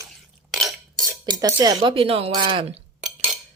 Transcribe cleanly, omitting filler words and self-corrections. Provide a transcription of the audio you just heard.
เป็นตาแซ่บบ่พี่น้องว่า